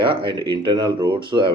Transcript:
And internal roads.